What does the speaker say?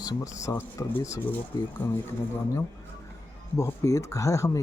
सिमरत सास्त्र बेद सबै, बहु भेद कहैं हम एक न जान्यो। बहु भेद कहैं हम।